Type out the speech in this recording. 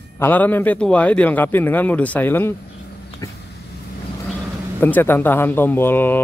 Alarm MP2Y dilengkapi dengan mode silent, pencetan tahan tombol.